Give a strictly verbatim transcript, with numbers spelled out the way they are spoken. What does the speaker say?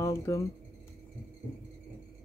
Aldım.